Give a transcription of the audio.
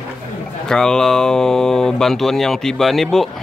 Kalau bantuan yang tiba nih Bu,